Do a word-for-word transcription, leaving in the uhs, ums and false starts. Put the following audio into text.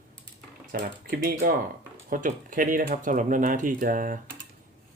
สำหรับคลิปนี้ก็ขอจบแค่นี้นะครับสำหรับน้าๆที่จะ